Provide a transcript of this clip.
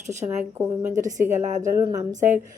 ಅಷ್ಟು ಚೆನ್ನಾಗಿ ಗೋಬಿ ಮಂಚೂರಿ ಸಿಗಲ್ಲ. ಅದರಲ್ಲೂ ನಮ್ಮ ಸೈಡ್.